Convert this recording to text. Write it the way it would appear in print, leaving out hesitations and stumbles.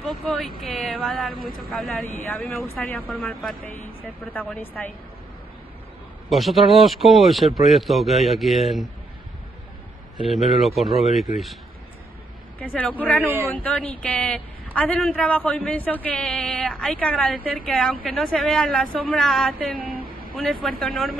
Poco y que va a dar mucho que hablar y a mí me gustaría formar parte y ser protagonista ahí. Vosotros dos, ¿cómo veis el proyecto que hay aquí en el Meruelo con Robert y Chris? Que se lo curran un montón y que hacen un trabajo inmenso que hay que agradecer, que aunque no se vea en la sombra hacen un esfuerzo enorme.